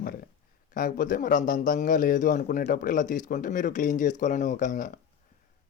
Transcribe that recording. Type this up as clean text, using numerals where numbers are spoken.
మరి కాకపోతే మరి అంత అందంగా లేదు అనుకునేటప్పుడు ఇలా తీసుకుంటే మీరు క్లీన్ చేసుకోవాలని ఒక.